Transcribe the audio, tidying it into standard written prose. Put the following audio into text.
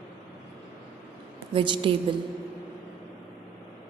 Vegetable.